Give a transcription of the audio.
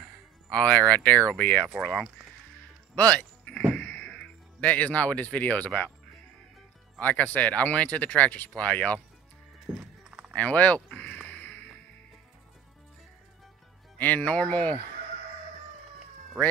All that right there will be out for long. But that is not what this video is about. Like I said, I went to the Tractor Supply, y'all. And well, in normal